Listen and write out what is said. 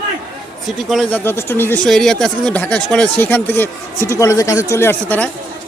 City college যথেষ্ট নিজস্ব এরিয়াতে আছে, কিন্তু ঢাকা কলেজ সেইখান থেকে সিটি কলেজের কাছে চলে আসছে তারা।